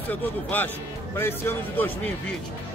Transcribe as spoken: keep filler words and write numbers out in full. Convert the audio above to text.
Torcedor do Vasco para esse ano de dois mil e vinte.